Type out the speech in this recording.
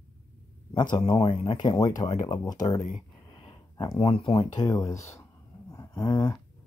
That's annoying. I can't wait till I get level 30. That 1.2 is...